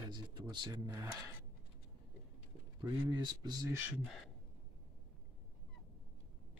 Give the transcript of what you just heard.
As it was in previous position.